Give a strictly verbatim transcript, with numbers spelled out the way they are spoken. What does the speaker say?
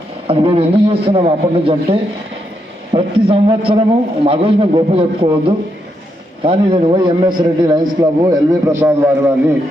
అది మేము ఎందుకు చేస్తున్నాం అప్పటి నుంచి అంటే, ప్రతి సంవత్సరము మా గురించి మేము గొప్ప చెప్పుకోవద్దు, కానీ నేను పోయి MS Reddy Lions club, LV Prasad వారి వారిని.